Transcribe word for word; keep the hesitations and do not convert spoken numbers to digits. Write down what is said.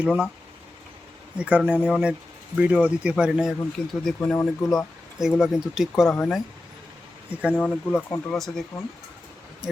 না, এই কারণে আমি অনেক ভিডিও দিতে পারি নাই। এখন কিন্তু দেখুন অনেকগুলো, এগুলো কিন্তু ঠিক করা হয় নাই। এখানে অনেকগুলো কন্ট্রোল আছে দেখুন।